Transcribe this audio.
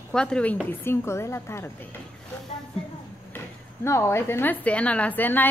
4:25 de la tarde. No, ese no es cena, la cena.